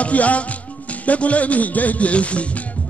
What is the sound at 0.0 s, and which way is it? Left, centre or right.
Music, left.